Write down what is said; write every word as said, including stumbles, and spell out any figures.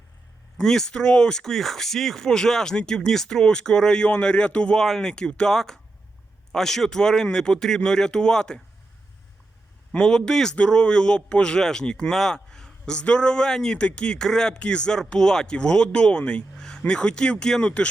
Дністровських, всіх пожежників Дністровського району, рятувальників, так? А що, тварин не потрібно рятувати? Молодий здоровий лоб пожежник на здоровенній такій крепкій зарплаті, вгодований, не хотів кинути.